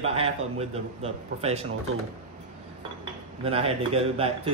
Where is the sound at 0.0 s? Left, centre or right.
Centre.